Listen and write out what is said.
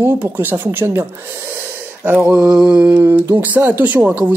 pour que ça fonctionne bien. Alors donc ça, attention, hein, quand vous